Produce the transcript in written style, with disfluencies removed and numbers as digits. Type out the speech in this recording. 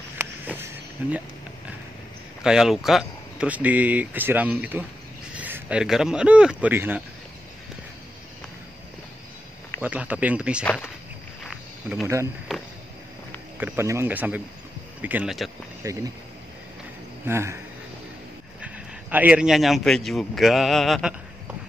Ini kayak luka terus dikesiram itu air garam, aduh perih nak. Kuatlah, tapi yang penting sehat. Mudah-mudahan kedepannya mah nggak sampai bikin lecet kayak gini. Nah, airnya nyampe juga.